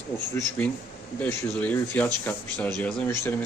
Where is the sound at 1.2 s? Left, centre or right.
Centre.